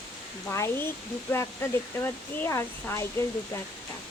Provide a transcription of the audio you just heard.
Bike দুটো একটা দেখতে পাচ্ছি আর সাইকেল দুটো একটা।